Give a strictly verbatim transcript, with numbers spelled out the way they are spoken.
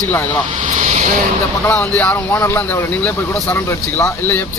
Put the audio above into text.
அடிச்சுக்கலாம். இதெல்லாம் இந்த பக்கம்லாம் வந்து யாரும் ஓனர்லாம் தேவையில்லை, நீங்களே போய் கூட சரண்டர் அடிச்சுக்கலாம். இல்லை எஃப்சி.